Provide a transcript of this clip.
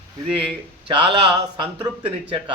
ఇది చాలా సంతృప్తినిచ్చే.